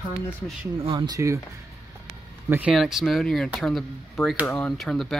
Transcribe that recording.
Turn this machine on to mechanics mode. You're going to turn the breaker on, turn the